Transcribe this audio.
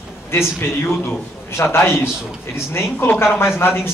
Desse período já dá isso. Eles nem colocaram mais nada em